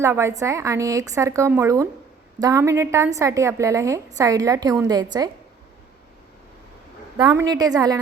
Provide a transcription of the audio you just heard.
लावायचा आहे आणि एकसारखं मळून 10 मिनिटांसाठी आपल्याला हे साईडला ठेवून द्यायचं आहे. 10 मिनिटे झाल्यानंतर.